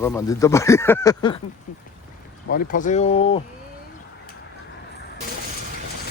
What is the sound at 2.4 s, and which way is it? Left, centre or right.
Speech, left.